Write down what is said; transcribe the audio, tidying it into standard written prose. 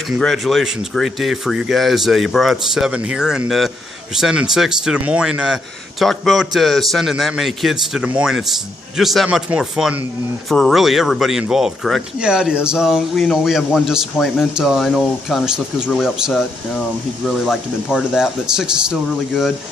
Congratulations. Great day for you guys. You brought 7 here, and you're sending 6 to Des Moines. Talk about sending that many kids to Des Moines. It's just that much more fun for really everybody involved, correct? Yeah, it is. We have one disappointment. I know Connor Slifka's really upset. He'd really like to have been part of that, but 6 is still really good.